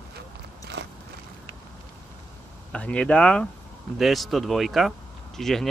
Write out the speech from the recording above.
A hnedá D102, čiže